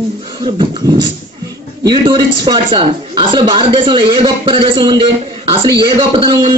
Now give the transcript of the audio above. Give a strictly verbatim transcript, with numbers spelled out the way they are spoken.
ఇవి టూరిస్ట్ స్పాట్సా? అసలు భారతదేశంలో ఏ గొప్ప ప్రదేశం ఉంది? అసలు ఏ గొప్పతనం ఉంది?